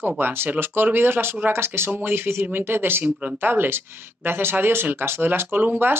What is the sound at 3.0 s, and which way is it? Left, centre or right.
Speech, centre.